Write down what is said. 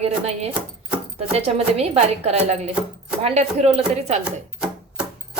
वगैरे नाही आहे, तर त्याच्यामध्ये मी बारीक करायला लागले. भांड्यात फिरवलं तरी चालतंय.